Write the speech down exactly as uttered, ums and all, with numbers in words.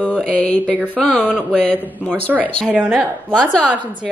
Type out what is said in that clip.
a bigger phone with more storage. I don't know. Lots of options here.